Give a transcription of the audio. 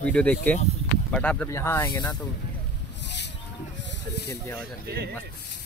Video देख के, but आप जब यहाँ आएंगे ना तो हल्की हल्की हवा चल रही है, मस्त।